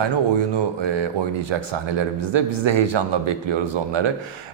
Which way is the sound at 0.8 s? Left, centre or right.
Right.